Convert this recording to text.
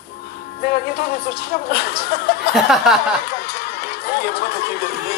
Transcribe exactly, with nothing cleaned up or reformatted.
내가 인터넷으로 찾아보고 있지. 이 예보가 더 길겠는데.